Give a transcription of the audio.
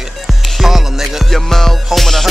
Harlem, nigga. Your mouth. Home of the